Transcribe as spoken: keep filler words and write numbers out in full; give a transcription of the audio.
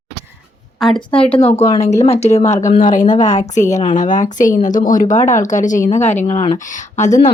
അടുത്തതായിട്ട് നോക്കുകയാണെങ്കിൽ മറ്റൊരു മാർഗം എന്ന് പറയുന്നത് വാക്സ് ചെയ്യലാണ്. വാക്സ് ചെയ്യുന്നതും ഒരുപാട് ആൾക്കാർ ചെയ്യുന്ന കാര്യങ്ങളാണ്. അതും.